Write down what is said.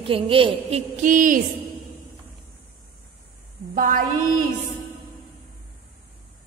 लिखेंगे 21, 22।